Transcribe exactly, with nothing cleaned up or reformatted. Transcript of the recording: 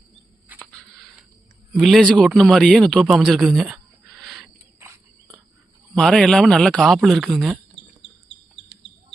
வில்லேஜுக்கு ஒட்டின மாதிரியே இந்த தோப்பு அமைஞ்சிருக்குதுங்க. மரம் எல்லாமே நல்ல காப்பில் இருக்குதுங்க.